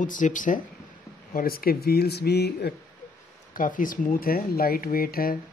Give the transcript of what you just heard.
Zips हैं और इसके व्हील्स भी काफ़ी स्मूथ हैं, लाइट वेट हैं।